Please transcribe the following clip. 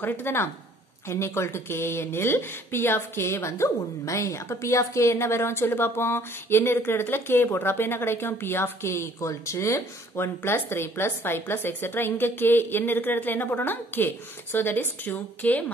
Correct தானா? N equal to k எனில் P of k வந்து உண்மை. அப்ப P of k என்ன வரும் சொல்லு பாப்போம். N இருக்கிற இடத்துல k போடுறோம். அப்ப என்ன கிடைக்கும்? P of k equal to 1 plus 3 plus 5 plus etc. இங்க k n இருக்கிற இடத்துல என்ன போடணும்? K. So that is 2k.